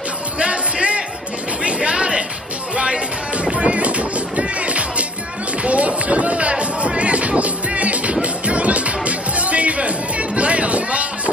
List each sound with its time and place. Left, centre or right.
0.4 s music: right
1.6 s a sound: right
2.7 s music: right
5.6 s run: right
6.5 s music: right